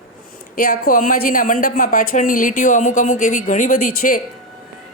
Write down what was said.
એ આખો અંબાજીના મંડપમાં પાછળની લીટીઓ અમુક અમુક એવી ઘણી બધી છે.